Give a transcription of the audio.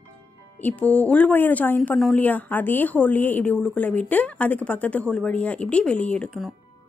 இப்போது உள் ஒயரை ஜாயின் பண்ணோம் இல்லையா, அதே ஹோல்லையே இப்படி உள்ளுக்குள்ளே விட்டு அதுக்கு பக்கத்து ஹோல் வழியாக இப்படி வெளியே எடுக்கணும்.